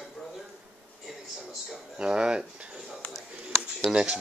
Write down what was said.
Alright. The next